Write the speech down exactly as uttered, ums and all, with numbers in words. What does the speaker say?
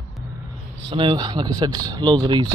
So now, like I said, loads of these.